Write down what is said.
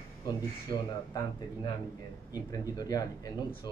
Condiziona tante dinamiche imprenditoriali e non solo.